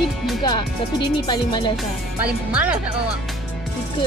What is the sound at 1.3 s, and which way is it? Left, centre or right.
Speech, centre.